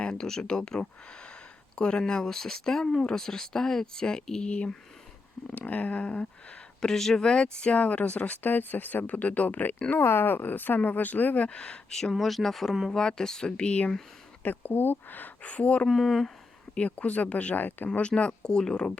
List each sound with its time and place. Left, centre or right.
0.2 s speech: centre
2.2 s speech: centre
5.5 s speech: left
6.8 s speech: centre; by 8.4 s left
8.4 s speech: left
10.0 s speech: left
11.4 s speech: left
12.1 s speech: centre
12.9 s speech: centre
14.4 s speech: left
15.4 s speech: left
15.9 s speech: centre
16.7 s speech: left
18.1 s speech: left